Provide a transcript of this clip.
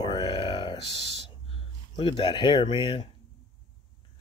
Look at that hair, man.